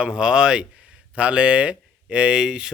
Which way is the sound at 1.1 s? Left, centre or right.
Right.